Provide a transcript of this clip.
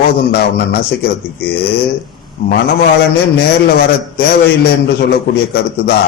போதுண்டா உன்னை நசுக்கிறதுக்கு. மணவாளனே நேர்ல வர தேவையில்லை என்று சொல்லக்கூடிய கருத்து தான்.